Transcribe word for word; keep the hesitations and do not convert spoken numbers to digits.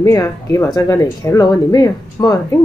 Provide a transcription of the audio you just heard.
Mai a, keimah chuan ka nei kher lo a ni mai a maw.